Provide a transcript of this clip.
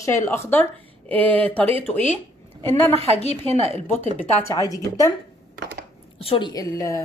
الشاي الأخضر طريقته إيه؟ ان أنا هجيب هنا ال bottle بتاعتي عادي جدا، sorry.